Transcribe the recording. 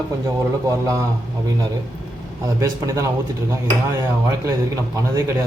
கொஞ்சம் ஓரளவுக்கு வரலாம் அப்படின்னாரு. அதை பேஸ் பண்ணி தான் நான் ஊற்றிட்டுருக்கேன். இதெல்லாம் என் வாழ்க்கையில் இது வரைக்கும் நான் பண்ணதே கிடையாது.